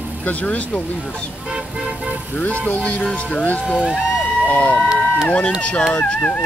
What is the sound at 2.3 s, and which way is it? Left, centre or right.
Speech, left.